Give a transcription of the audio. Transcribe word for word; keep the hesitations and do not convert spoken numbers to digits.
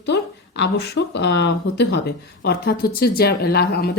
আবশ্যক হতে হবে। অর্থাৎ হচ্ছে আমাদের।